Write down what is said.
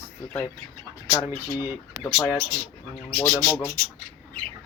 Tutaj karmić i dopajać młode mogą.